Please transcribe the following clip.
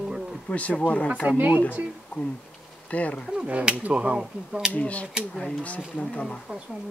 Depois você vai arrancar muda com terra. É, um torrão. Isso, aí você planta lá.